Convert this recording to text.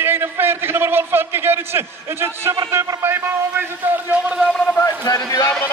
41, nummer van Femke Gerritsen. Het zit super duper mee, maar is het daar die andere dame naar buiten? Zijn die dame?